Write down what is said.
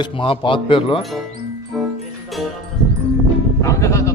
మా పాత పేర్లు.